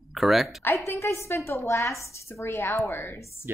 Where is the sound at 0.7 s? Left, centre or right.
Left.